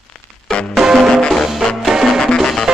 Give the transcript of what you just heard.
(no speech)